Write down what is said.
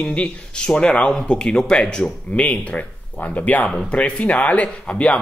Quindi suonerà un pochino peggio, mentre quando abbiamo un pre finale abbiamo